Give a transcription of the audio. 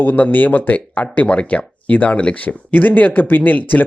പോകുന്ന നിയമത്തെ അട്ടിമറിക്കാം. ഇതാണ് ലക്ഷ്യം. ഇതിന്റെയൊക്കെ പിന്നിൽ ചില